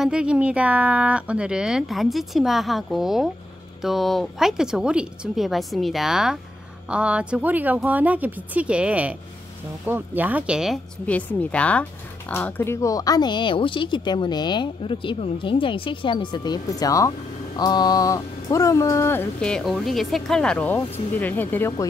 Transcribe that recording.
만들기입니다. 오늘은 단지치마하고 또 화이트 저고리 준비해 봤습니다. 저고리가 환하게 비치게 조금 야하게 준비했습니다. 그리고 안에 옷이 있기 때문에 이렇게 입으면 굉장히 섹시하면서도 예쁘죠. 고름은 이렇게 어울리게 세 컬러로 준비를 해드렸고요.